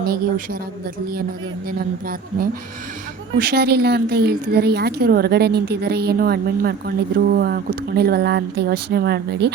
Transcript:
ಮನೆಗೆ ಹುಷಾರಾಗಿ ಬರಲಿ ಅನ್ನೋದೊಂದೇ ನನ್ನ ಪ್ರಾರ್ಥನೆ. ಹುಷಾರಿಲ್ಲ ಅಂತ ಹೇಳ್ತಿದ್ದಾರೆ, ಯಾಕೆ ಇವರು ಹೊರಗಡೆ ನಿಂತಿದ್ದಾರೆ, ಏನೋ ಅಡ್ಮಿಟ್ ಮಾಡ್ಕೊಂಡಿದ್ರು ಕುತ್ಕೊಂಡಿಲ್ವಲ್ಲ ಅಂತ ಯೋಚನೆ ಮಾಡಬೇಡಿ.